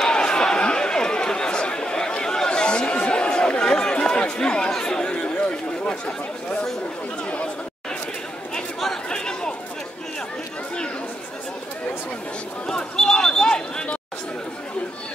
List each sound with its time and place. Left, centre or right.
0.0 s chatter: centre
9.1 s chatter: centre
12.6 s a sound: centre